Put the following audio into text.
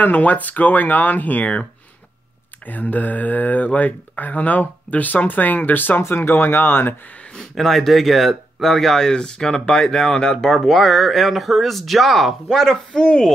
What's going on here? And, like, I don't know. There's something going on, and I dig it. That guy is gonna bite down on that barbed wire and hurt his jaw. What a fool!